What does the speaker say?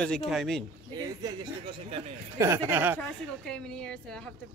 Because he came in. Yes, because he came in. Because the tricycle came in here, so I have to.